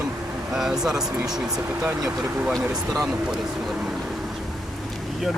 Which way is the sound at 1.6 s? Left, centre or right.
Right.